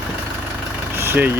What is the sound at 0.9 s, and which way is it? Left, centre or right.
Vehicle, right.